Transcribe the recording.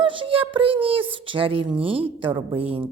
ж я приніс в чарівній торбинці?